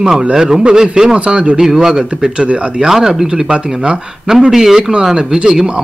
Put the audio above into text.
சினிமாவில் ரொம்பவே ஃபேமஸான ஜோடி விவாகரத்து பெற்றது. அது யார் அப்படின்னு சொல்லி பார்த்தீங்கன்னா நம்மளுடைய இயக்குனரான விஜயும்.